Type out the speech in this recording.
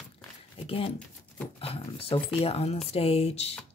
Again, Sophia on the stage.